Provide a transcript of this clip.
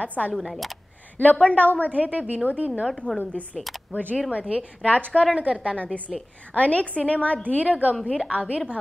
चालून आल्या. लपंडावमध्ये ते विनोदी नट म्हणून दिसले, वजीरमध्ये राजकारण करताना दिसले. अनेक सिनेमा धीर गंभीर आविर्भाव.